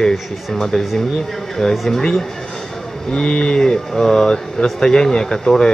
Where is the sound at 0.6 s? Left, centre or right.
Centre.